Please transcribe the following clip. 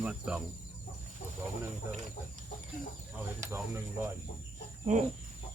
มาสอง 21เท่าไหร่ เอาเห็น21ร้อย อืม